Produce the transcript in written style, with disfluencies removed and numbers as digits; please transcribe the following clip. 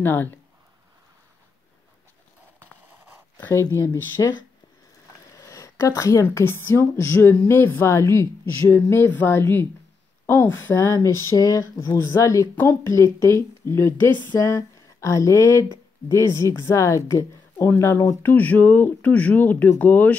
Très bien, mes chers. Quatrième question, je m'évalue, je m'évalue. Enfin, mes chers, vous allez compléter le dessin à l'aide des zigzags en allant toujours, toujours de gauche.